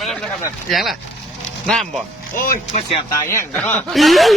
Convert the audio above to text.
นะครับนะ อย่างล่ะน้ำบ่ โอ้ยก็เสียบตายแห้งเนาะ